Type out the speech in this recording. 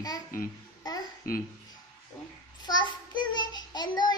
ഉം. ഉം. ഫസ്റ്റ് എന്തോ.